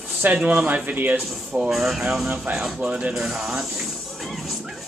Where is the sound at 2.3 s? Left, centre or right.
Right.